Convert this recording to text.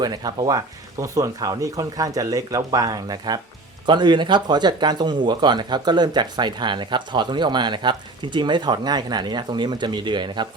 ด้วยนะครับ เพราะว่าตรงส่วนเขานี่ค่อนข้างจะเล็กแล้วบางนะครับ ก่อนอื่นนะครับขอจัดการตรงหัวก่อนนะครับ ก็เริ่มจากใส่ถ่านนะครับ ถอดตรงนี้ออกมานะครับ จริงๆไม่ได้ถอดง่ายขนาดนี้นะ ตรงนี้มันจะมีเดือยนะครับ